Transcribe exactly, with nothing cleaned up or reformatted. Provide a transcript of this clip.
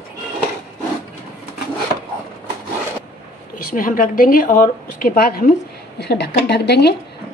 तो इसमें हम रख देंगे और उसके बाद हम इसका ढक्कन ढक देंगे।